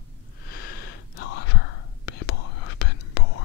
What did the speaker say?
However, people who've been born